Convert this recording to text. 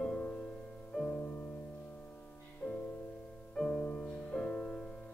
(no speech)